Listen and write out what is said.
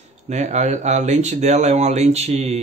Né? A lente dela é uma lente